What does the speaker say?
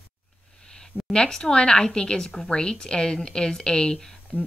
Next one I think is great and is a